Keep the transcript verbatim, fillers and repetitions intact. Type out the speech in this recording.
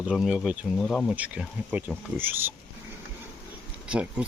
Я витягну рамочки і потім включуся. Так,